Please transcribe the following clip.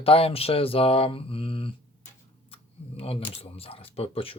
Питаємо ще за. Ну, одним словом, зараз почую.